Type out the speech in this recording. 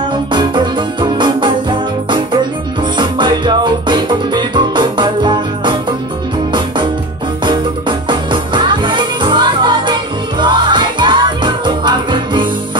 Galing kong gumalaw, galing kong sumayaw, bibong-bibo gumalaw. Ang galing mo, Tatay Kiko! I love you! Ang galing.